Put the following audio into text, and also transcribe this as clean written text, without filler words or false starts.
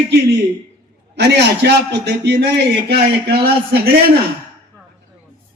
केली आणि अशा पद्धतीनं एका एकाला सगळ्यांना.